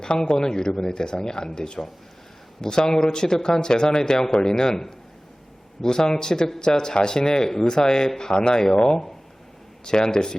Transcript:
판 거는 유류분의 대상이 안 되죠. 무상으로 취득한 재산에 대한 권리는 무상취득자 자신의 의사에 반하여 제한될 수